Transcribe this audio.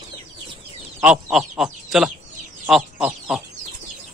आओ आओ आओ, चला आओ आओ आओ।